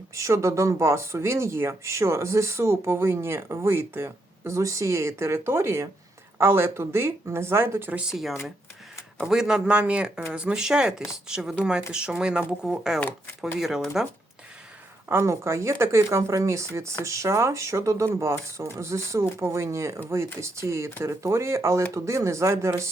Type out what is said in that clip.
Щодо Донбасу, він є, що ЗСУ повинні вийти з усієї території, але туди не зайдуть росіяни. Ви над нами знущаєтесь? Чи ви думаєте, що ми на букву Л повірили, да? А ну-ка, є такий компроміс від США щодо Донбасу. ЗСУ повинні вийти з тієї території, але туди не зайде Росія.